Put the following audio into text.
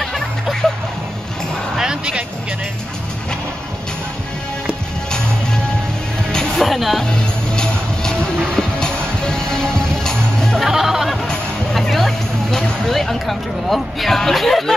I don't think I can get in. Senna. I feel like it looks really uncomfortable. Yeah.